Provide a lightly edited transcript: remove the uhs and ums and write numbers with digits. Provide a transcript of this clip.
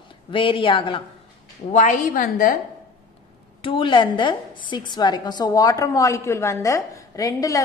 Vary ஆகலாம். Y வந்து 2லேருந்து 6 வரைக்கும். So water molecule வந்து 2ல.